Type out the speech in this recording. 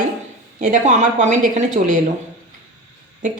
এই দেখো, আমার কমেন্ট এখানে চলে এলো। দেখতে।